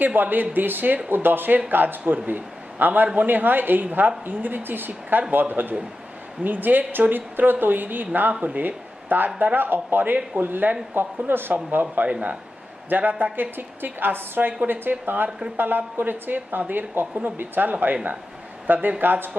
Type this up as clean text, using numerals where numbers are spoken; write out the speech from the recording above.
বলে দেশের ও দশের কাজ করবে। আমার মনে হয় এই ভাব ইংরেজি শিক্ষার বদহজম। নিজের চরিত্র তৈরি না হলে তার দ্বারা অপরের কল্যাণ কখনো সম্ভব হয় না। যারা তাকে ঠিক ঠিক আশ্রয় করেছে, তাঁর কৃপা লাভ করেছে, তাদের কখনো বেচাল হয় না। তাদের কাজ।